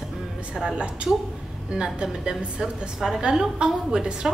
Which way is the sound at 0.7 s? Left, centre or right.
Right.